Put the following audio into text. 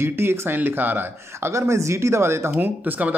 GT एक sign लिखा आ रहा है। अगर मैं GT दबा देता हूं तो इसका मतलब